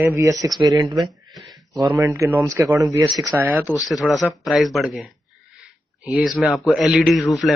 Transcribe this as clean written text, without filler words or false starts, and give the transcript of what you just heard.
BS6 variant में government के norms के अकॉर्डिंग BS6 आया है तो उससे थोड़ा सा प्राइस बढ़ गए। ये इसमें आपको LED roof.